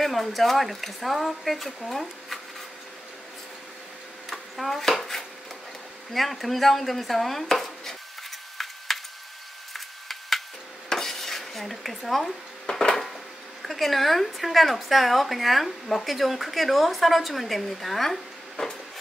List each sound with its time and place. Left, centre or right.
0.0 s a woman's voice: centre
4.3 s dishes: centre
6.1 s a woman's voice: centre
8.5 s a sound: centre
10.9 s dishes: centre
12.6 s a sound: centre
13.6 s a woman's voice: centre